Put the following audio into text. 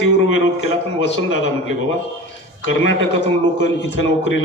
तीव्र विरोध केला, पण वसंतदादा म्हटले, बाबा, कर्नाटकातून लोक इथं नोकरीला.